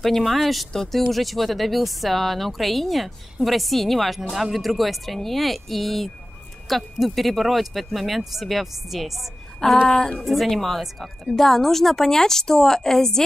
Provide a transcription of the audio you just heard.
Понимаешь, что ты уже чего-то добился на Украине, в России, неважно, да, в другой стране, и как, ну, перебороть в этот момент в себе здесь? Может быть, ты занималась как-то? Да, нужно понять, что здесь